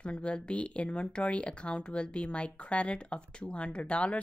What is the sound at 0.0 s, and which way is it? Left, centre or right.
Speech, left.